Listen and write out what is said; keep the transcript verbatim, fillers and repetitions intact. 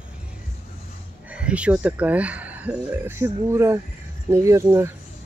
Еще такая фигура, наверное.